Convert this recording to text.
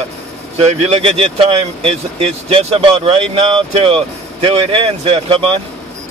So if you look at your time, it's just about right now till it ends. Come on.